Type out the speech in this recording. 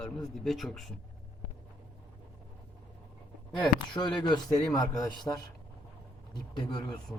Dibe çöksün. Evet, şöyle göstereyim arkadaşlar. Dipte görüyorsunuz.